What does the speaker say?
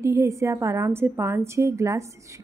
है। इसे आप आराम से 5-6 ग्लास।